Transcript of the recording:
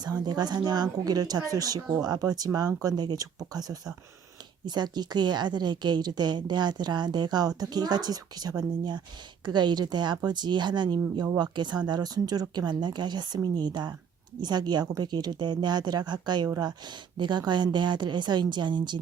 내가 사냥한 고기를 잡수시고 아버지 마음껏 내게 축복하소서. 이삭이 그의 아들에게 이르되 내 아들아, 내가 어떻게 이같이 속히 잡았느냐. 그가 이르되 아버지 하나님 여호와께서 나로 순조롭게 만나게 하셨음이니이다. 이삭이 야곱에게 이르되 내 아들아, 가까이 오라. 내가 과연 내 아들 에서인지 아닌지.